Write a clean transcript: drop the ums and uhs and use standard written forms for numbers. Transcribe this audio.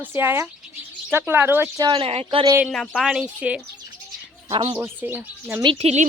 છે આયા ચકલા રોજ ચણ કરે ના પાણી છે, આંબો છે ને મીઠી લીમ.